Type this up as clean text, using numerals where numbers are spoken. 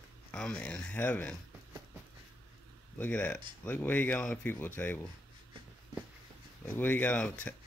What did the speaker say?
I'm in heaven. Look at that. Look what he got on the people table. Look what he got on.